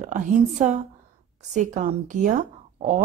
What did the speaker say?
अहिंसा से काम किया और।